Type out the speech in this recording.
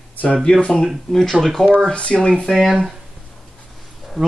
It's a beautiful neutral decor, ceiling fan.